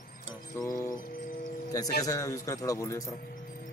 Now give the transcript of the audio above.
तो कैसे कैसे यूज़ करें, थोड़ा बोलिए सर।